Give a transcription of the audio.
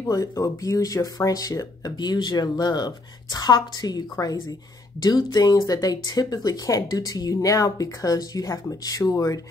People abuse your friendship, abuse your love, talk to you crazy, do things that they typically can't do to you now because you have matured.